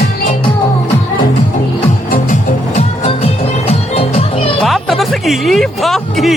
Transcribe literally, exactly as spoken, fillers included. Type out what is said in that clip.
বাপটা তো কি বাপ কি।